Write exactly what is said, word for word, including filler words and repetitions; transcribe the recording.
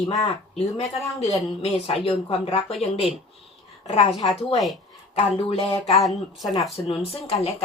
มาก หรือแม้กระทั่งเดือนเมษายนความรักก็ยังเด่น ราชาถ้วย การดูแลการสนับสนุนซึ่งกันและกัน